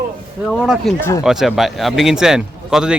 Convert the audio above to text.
আমরা কিনছে। আচ্ছা ভাই, আপনি কিনছেন? কত দিয়ে?